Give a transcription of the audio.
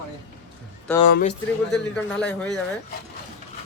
তো মিস্ত্রি বলছে লিটন ঢালাই হয়ে যাবে।